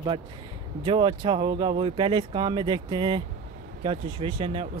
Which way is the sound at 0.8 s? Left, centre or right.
Centre.